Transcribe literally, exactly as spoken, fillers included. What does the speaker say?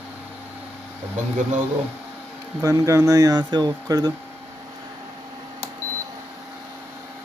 अब बंद करना हो तो बंद करना, यहाँ से ऑफ कर दो।